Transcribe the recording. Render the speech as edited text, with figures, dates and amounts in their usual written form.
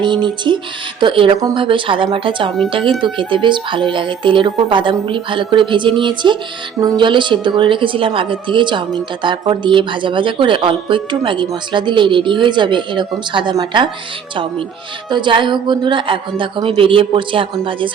বানিয়ে নিচ্ছি। তো এরকমভাবে সাদামাটা চাউমিনটা কিন্তু খেতে বেশ ভালোই লাগে। তেলের ওপর বাদামগুলি ভালো করে ভেজে নিয়েছি, নুন জলে সেদ্ধ করে রেখেছিলাম আগের থেকেই চাউমিনটা। তারপর দিয়ে ভাজা ভাজা করে অল্প একটু ম্যাগি মশলা দিলেই রেডি হয়ে যাবে এরকম সাদামাটা চাউমিন। তো যাই হোক বন্ধুরা, এখন দেখো আমি বেরিয়ে পড়ছি। এখন বাজে।